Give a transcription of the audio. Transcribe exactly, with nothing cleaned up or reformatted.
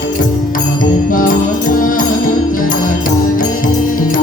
आम्ही पावन चराचरे.